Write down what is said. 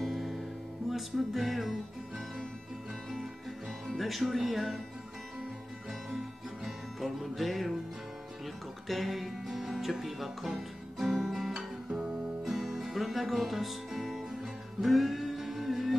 Mua s'më deu dashuria, por më deu një koktej që piva kot. Brenda gotës.